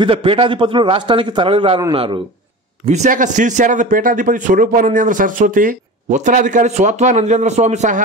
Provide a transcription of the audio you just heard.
వివిధ పీఠాధిపతులు రాష్ట్రానికి తరలిరానున్నారు. విశాఖ శ్రీ శారద పీఠాధిపతి స్వరూపానందేంద్ర సరస్వతి, ఉత్తరాధికారి స్వాత్వానందేంద్ర స్వామి సహా